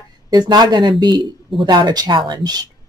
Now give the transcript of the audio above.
It's not going to be without a challenge.